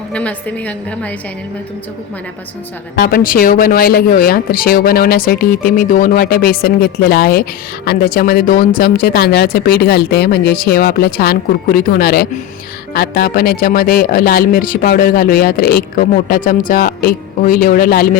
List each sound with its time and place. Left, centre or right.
0.1 s a woman's voice: centre
2.9 s speech: left